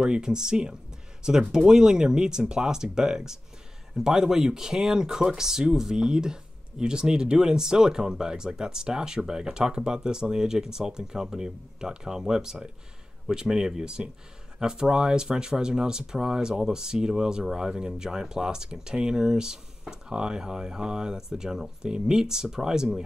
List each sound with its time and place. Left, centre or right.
0.0 s speech: centre